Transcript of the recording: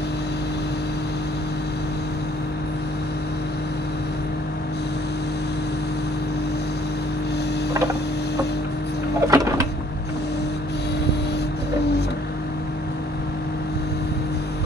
(no speech)